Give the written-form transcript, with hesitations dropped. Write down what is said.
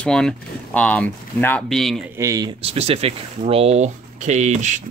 One not being a specific roll cage.